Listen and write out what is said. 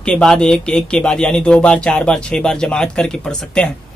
के बाद एक, एक के बाद, यानी 2 बार, 4 बार, 6 बार जमात करके पढ़ सकते हैं।